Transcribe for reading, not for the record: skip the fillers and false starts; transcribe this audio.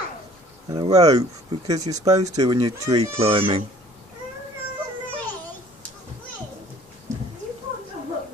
And a rope, because you're supposed to when you're tree climbing.